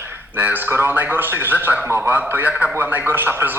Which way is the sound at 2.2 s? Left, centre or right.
Right.